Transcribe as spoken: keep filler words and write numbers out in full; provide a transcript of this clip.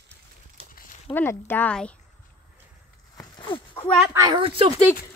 I'm gonna die. Oh crap, I heard something.